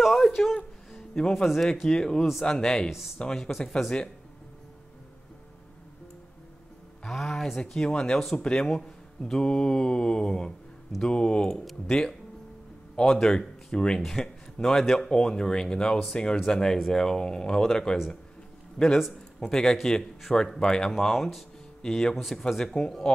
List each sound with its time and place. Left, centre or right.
0.0 s a sound: centre
0.9 s music: centre
1.3 s speech: centre
7.1 s speech: centre
20.9 s speech: centre